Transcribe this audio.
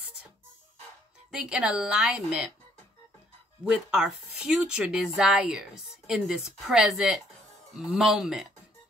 Think in alignment with our future desires in this present moment.